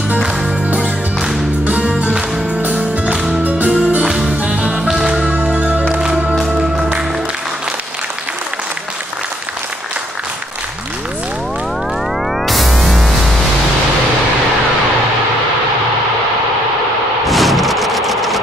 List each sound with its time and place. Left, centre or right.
0.7 s music: right
2.6 s music: right
5.9 s music: centre
12.4 s music: centre
17.3 s a sound: centre